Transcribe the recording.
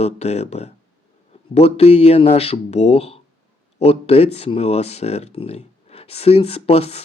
До Тебе, бо Ти є наш Бог, Отець милосердний, Син.